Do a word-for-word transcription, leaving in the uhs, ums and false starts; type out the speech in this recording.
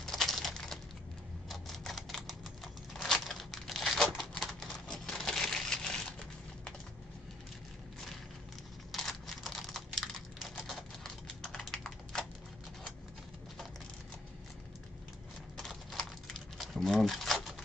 Come on.